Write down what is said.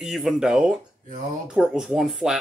evened out. Yeah. To where it was one flat